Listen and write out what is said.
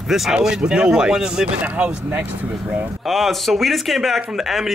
This house with no lights. I would never want to live in the house next to it, bro. So we just came back from the Amity